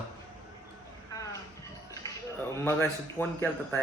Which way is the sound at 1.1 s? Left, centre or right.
Centre.